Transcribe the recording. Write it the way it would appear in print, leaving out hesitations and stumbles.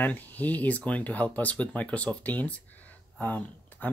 And he is going to help us with Microsoft Teams. I'm